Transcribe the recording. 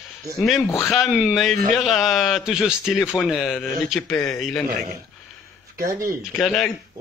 Même deg uxxam ma lliɣ, toujours s téléphone, l'équipe yellan dagi. Fkan-iyi. Fkan-ak.